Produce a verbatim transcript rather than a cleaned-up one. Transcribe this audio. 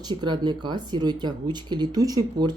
Крадника, сірої тягучки, літучої порчі.